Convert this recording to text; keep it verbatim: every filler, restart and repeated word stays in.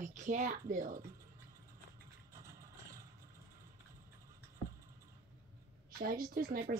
I can't build. Should I just do snipers?